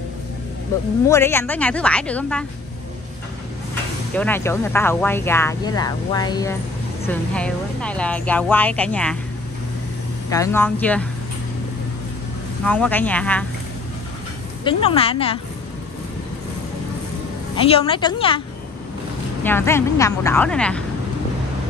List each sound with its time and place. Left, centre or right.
1.0 s speech: centre
4.1 s speech: centre
10.3 s speech: centre
12.6 s speech: centre
14.6 s speech: centre
17.6 s speech: centre
19.4 s speech: centre